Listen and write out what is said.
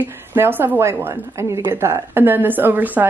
They also have a white one. I need to get that. And then this oversized